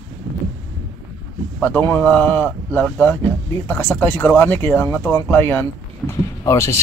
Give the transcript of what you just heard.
Padong nga larga niya. Di ta kasakay siguro ani kay ang ato ang client or si.